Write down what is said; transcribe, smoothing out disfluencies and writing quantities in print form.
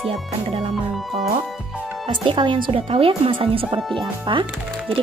Siapkan ke dalam mangkok. Pasti kalian sudah tahu ya kemasannya seperti apa. Jadi